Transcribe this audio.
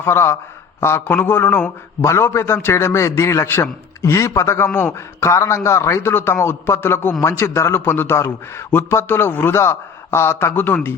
సరఫరా కొనుగోలును బలోపేతం చేయడమే దీని లక్ష్యం. ఈ పథకము కారణంగా రైతులు తమ ఉత్పత్తులకు మంచి ధరలు పొందుతారు. ఉత్పత్తుల వృధా తగ్గుతుంది.